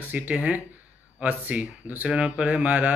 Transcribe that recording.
सीटें हैं 80। दूसरे नंबर पर है महाराष्ट्र।